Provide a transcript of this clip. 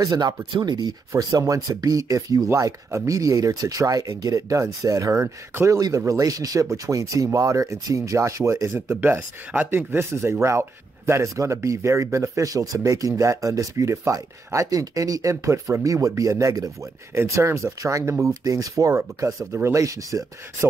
There's an opportunity for someone to be, if you like, a mediator to try and get it done, said Hearn. Clearly, the relationship between Team Wilder and Team Joshua isn't the best. I think this is a route that is going to be very beneficial to making that undisputed fight. I think any input from me would be a negative one in terms of trying to move things forward because of the relationship. So